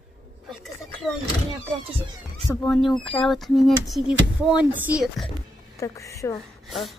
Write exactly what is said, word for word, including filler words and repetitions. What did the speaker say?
Только закрой меня, прячьтесь, чтобы он не украл от меня телефончик. Так, все.